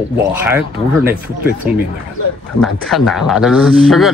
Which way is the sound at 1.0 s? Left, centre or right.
Centre.